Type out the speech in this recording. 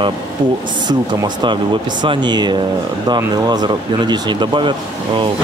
По ссылкам оставлю в описании. Данный лазер, я надеюсь, они добавят в